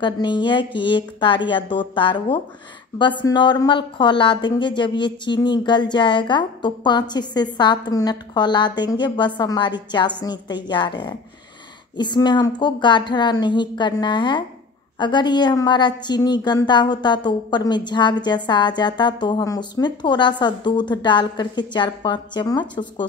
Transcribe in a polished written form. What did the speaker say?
नहीं है कि एक तार या दो तार हो, बस नॉर्मल खौला देंगे। जब ये चीनी गल जाएगा तो 5 से 7 मिनट खौला देंगे, बस हमारी चाशनी तैयार है। इसमें हमको गाढ़ा नहीं करना है। अगर ये हमारा चीनी गंदा होता तो ऊपर में झाग जैसा आ जाता, तो हम उसमें थोड़ा सा दूध डाल करके 4-5 चम्मच उसको।